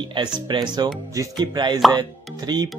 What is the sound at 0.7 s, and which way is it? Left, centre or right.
Speech, centre.